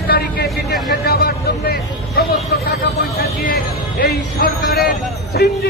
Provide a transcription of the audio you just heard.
তারিখে বিদেশে যাওয়ার জন্য সমস্ত টাকা পয়সা দিয়ে এই সরকারের।